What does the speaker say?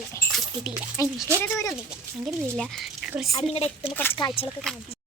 എത്തിയിട്ടില്ല. ഭയങ്കര ദൂരമൊന്നുമില്ല, ഭയങ്കര ദൂരമില്ല. കുറച്ച് അവിടെ ഇങ്ങോട്ട് എത്തുമ്പോൾ കുറച്ച് കാഴ്ചകളൊക്കെ കാണിച്ചു.